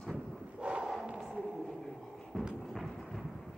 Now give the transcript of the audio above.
Там посылку.